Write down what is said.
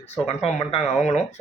So confirm பண்ணிட்டாங்க அவங்களும்.